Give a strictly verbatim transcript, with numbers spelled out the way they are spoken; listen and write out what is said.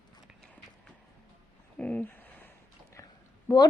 Hmm. Bu